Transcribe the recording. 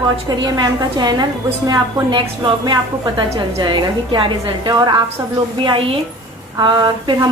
Watch करिए ma'am का channel, उसमें आपको नेक्स्ट व्लॉग में आपको पता चल जाएगा कि क्या रिजल्ट है। और आप सब लोग भी आइए और फिर हम।